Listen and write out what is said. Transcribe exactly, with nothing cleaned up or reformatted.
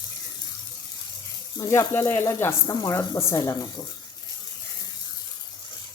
म्हणजे आपल्याला याला जास्त मळत बसायला नको.